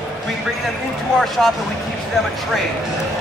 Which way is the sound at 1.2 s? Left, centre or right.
Centre.